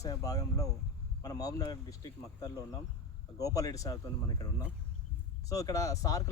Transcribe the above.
భాగంలో మన మహబూబ్నగర్ డిస్టిక్ మక్తల్లో ఉన్నాం. గోపాల్ రెడ్డి సార్తో మనం ఇక్కడ ఉన్నాం. సో ఇక్కడ సార్కు